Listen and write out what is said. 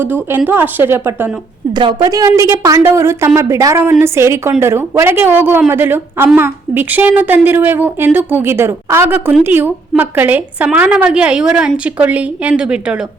ಎಂದು ಆಶ್ಚರ್ಯಪಟ್ಟನು. ದ್ರೌಪದಿಯೊಂದಿಗೆ ಪಾಂಡವರು ತಮ್ಮ ಬಿಡಾರವನ್ನು ಸೇರಿಕೊಂಡರು. ಒಳಗೆ ಹೋಗುವ ಮೊದಲು, ಅಮ್ಮ, ಭಿಕ್ಷೆಯನ್ನು ತಂದಿರುವೆವು ಎಂದು ಕೂಗಿದರು. ಆಗ ಕುಂತಿಯು, ಮಕ್ಕಳೇ, ಸಮಾನವಾಗಿ ಐವರು ಹಂಚಿಕೊಳ್ಳಿ ಎಂದು ಬಿಟ್ಟಳು.